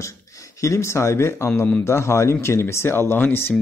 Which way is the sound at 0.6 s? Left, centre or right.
Left.